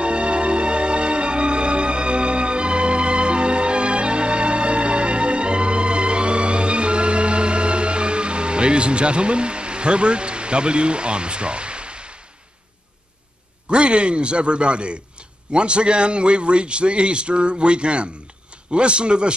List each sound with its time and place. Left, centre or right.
0.0 s music: right
13.7 s a man's voice: right